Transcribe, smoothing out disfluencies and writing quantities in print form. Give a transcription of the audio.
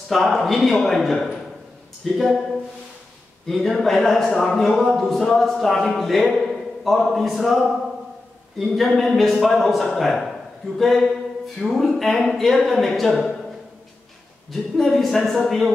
Start भी नहीं होगा इंजन, ठीक है। इंजन पहला है स्टार्ट नहीं होगा, दूसरा स्टार्टिंग लेट, और तीसरा इंजन में मिसफायर हो सकता है, क्योंकि fuel and air का मिक्सचर जितने भी सेंसर दिए।